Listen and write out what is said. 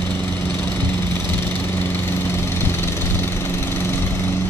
(no speech)